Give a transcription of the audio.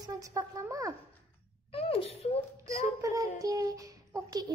வச்சு பார்க்கலாமா? சூப்பராக இருக்கே. ஓகே.